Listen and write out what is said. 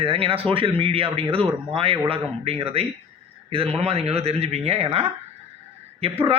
ஏன்னா social media அப்படிங்கிறது ஒரு மாய உலகம் அப்படிங்கிறதை இதன் மூலமாக நீங்கள் வந்து தெரிஞ்சுப்பீங்க. ஏன்னா எப்படா.